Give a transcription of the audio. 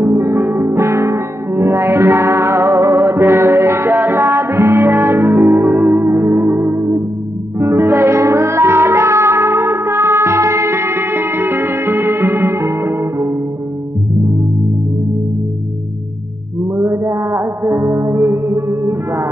Ngày nào đời cho ta biết tình là đắng cay. Mưa đã rơi.